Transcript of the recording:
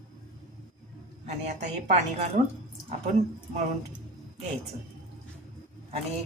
आणि आता हे पाणी घालून आपण मळून घ्यायचं आणि.